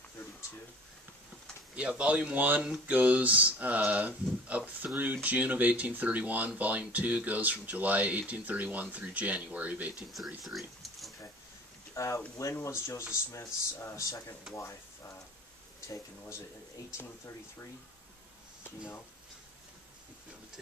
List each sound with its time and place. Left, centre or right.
1.8 s speech: centre
10.1 s speech: centre
11.9 s speech: left